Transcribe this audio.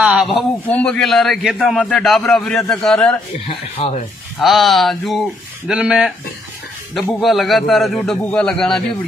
हाँ बाबू कुंभ के लारे खेता माथे डाबरा भरिया तक। हाँ, जो जल में डबूका लगाता रहा, जो डबूका लगाना भी।